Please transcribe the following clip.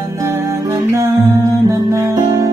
Na na na na na.